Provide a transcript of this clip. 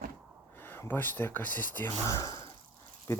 Бачите, яка система. Під